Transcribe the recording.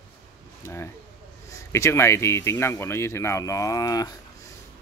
Đấy. Cái chiếc này thì tính năng của nó như thế nào? Nó